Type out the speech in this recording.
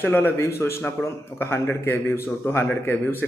Views వచ్చినప్పుడు ఒక 100K views, 200K views.